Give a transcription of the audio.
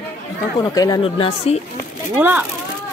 Ako nakailanod nasi. Wala.